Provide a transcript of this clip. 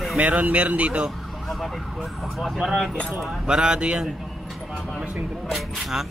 Meron dito. Barado to. Barado yan. Ha?